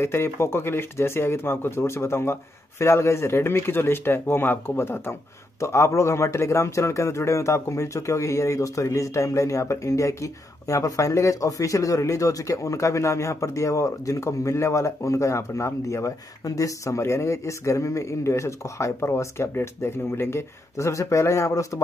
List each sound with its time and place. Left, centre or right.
0.0 s a man's voice: left